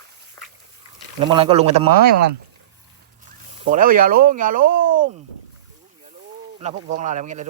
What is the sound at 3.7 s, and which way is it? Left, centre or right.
Speech, right.